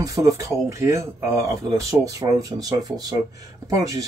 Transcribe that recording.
I'm full of cold here. I've got a sore throat and so forth, so apologies.